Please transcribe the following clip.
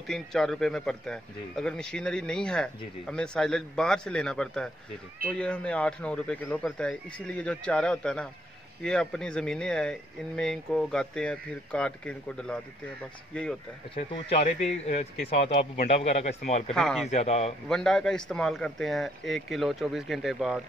3-4 रुपए में पड़ता है। अगर मशीनरी नहीं है, हमें साइलेज बाहर से लेना पड़ता है, तो ये हमें 8-9 रुपए किलो पड़ता है। इसीलिए जो चारा होता है ना, ये अपनी ज़मीनें हैं, इनमें इनको उगाते हैं, फिर काट के इनको डला देते हैं, बस यही होता है। अच्छा, तो चारे पे के साथ आप वंडा वगैरह का इस्तेमाल करते हैं कि ज़्यादा? वंडा का इस्तेमाल करते हैं 1 किलो 24 घंटे बाद।